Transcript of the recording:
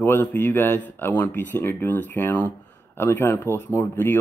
If it wasn't for you guys, I wouldn't be sitting here doing this channel. I've been trying to post more videos.